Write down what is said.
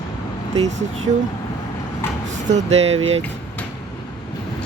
1109.